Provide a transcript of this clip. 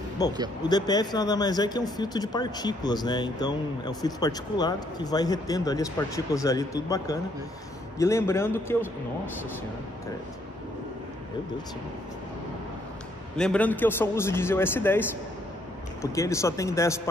Bom, o DPF nada mais é que é um filtro de partículas, né? Então é um filtro particulado que vai retendo ali as partículas ali, tudo bacana. E lembrando que eu... Nossa senhora, credo. Meu Deus do céu. Lembrando que eu só uso diesel S10, porque ele só tem 10